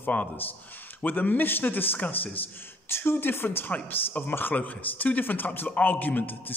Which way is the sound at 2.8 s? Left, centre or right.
Left.